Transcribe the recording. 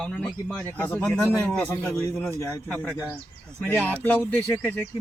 भावना नाही की माझ्याकडे असं बंधन नाही बुवा, समजा की इथूनच घ्या, तिथूनच घ्या, असं काही नाही. म्हणजे आपला उद्देश एकच आहे की.